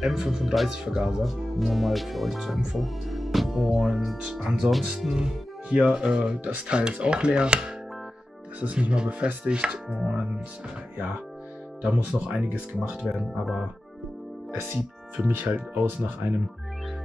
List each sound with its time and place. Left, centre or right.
0.0 s speech: centre
4.2 s speech: centre
8.9 s speech: centre
11.8 s speech: right
13.1 s speech: centre
15.2 s speech: right